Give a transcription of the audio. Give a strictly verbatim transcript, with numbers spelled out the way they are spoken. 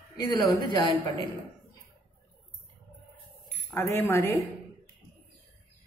இதில் வந்து ஜாயின் பண்ணிடணும். அதே மாதிரி.